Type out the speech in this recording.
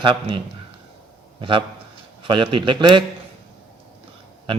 ครับนี่ นะครับ ไฟจะติดเล็กๆ อัน